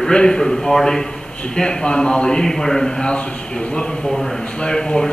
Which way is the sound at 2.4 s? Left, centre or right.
Centre.